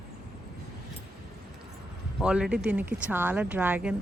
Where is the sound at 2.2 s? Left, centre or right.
Centre.